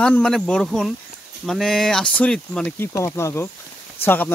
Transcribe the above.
মানে বৰষুণ, মানে আচৰিত, মানে কি ক'ম আপোনালোকক। চাওক।